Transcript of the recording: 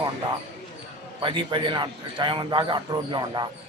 ఉండా 10-15 టైం దాకా అట్ట రోడ్లో ఉండా.